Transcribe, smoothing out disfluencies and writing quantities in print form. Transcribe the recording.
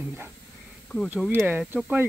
그리고 저 위에 쪽가위.